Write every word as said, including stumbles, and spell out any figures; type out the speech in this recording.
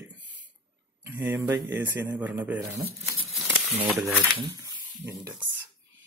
A M by A സിനെ പറയുന്ന പേരാണ് modulation index.